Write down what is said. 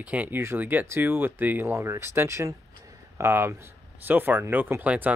You can't usually get to with the longer extension. So far, no complaints on.